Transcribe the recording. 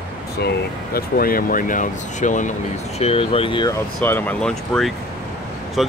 So that's where I am right now, just chilling on these chairs right here outside on my lunch break. So I